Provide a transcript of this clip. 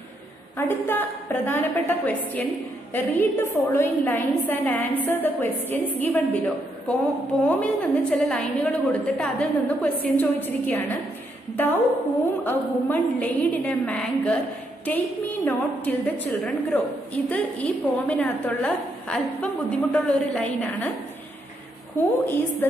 അടുത്ത പ്രധാനപ്പെട്ട question, read the following lines and answer the questions given below. പോമിൽ നിന്ന് ചില ലൈനുകൾ കൊടുത്തിട്ട് അതിൽ നിന്ന് question ചോദിച്ചിരിക്കുകയാണ്. Thou whom a woman laid in a manger, take me not till the children grow. ഇത് ഈ പോമിനകത്തുള്ള അല്പം ബുദ്ധിമുട്ടുള്ള ഒരു ലൈനാണ്. Who is the